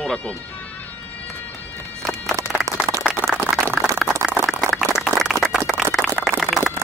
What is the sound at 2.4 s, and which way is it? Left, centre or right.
Run, right.